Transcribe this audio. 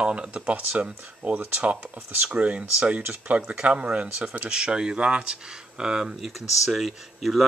On at the bottom or the top of the screen, so you just plug the camera in. So if I just show you that, you can see you